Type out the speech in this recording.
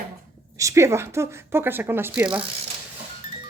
Śpiewa, to pokaż, jak ona śpiewa.